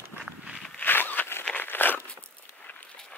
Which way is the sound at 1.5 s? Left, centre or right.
Left.